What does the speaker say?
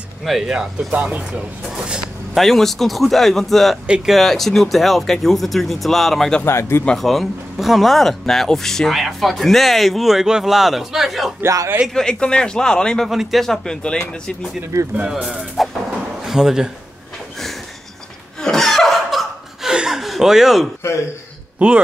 Nee, ja, totaal niet zelfs. Nou jongens, het komt goed uit, want ik zit nu op de helft. Kijk, je hoeft natuurlijk niet te laden, maar ik dacht, nou, ik doe het maar gewoon. We gaan hem laden. Nou ja, officieel. Ah ja, fuck it. Nee, broer, ik wil even laden. Volgens mij geld. Ja, ik kan nergens laden. Alleen bij van die Tesla punten. Alleen dat zit niet in de buurt bij mij. Ja. Wat heb je? Oh, yo. Hey. Broer.